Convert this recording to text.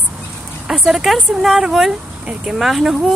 Acercarse a un árbol, el que más nos gusta.